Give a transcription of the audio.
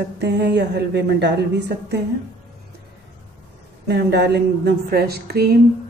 सकते हैं या हलवे में डाल भी सकते हैं। में हम डालेंगे एकदम फ्रेश क्रीम।